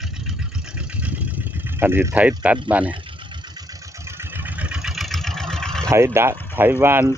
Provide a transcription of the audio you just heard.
อันนี้ไถตัดบาดนี้ ไถดะ ไถหว่าน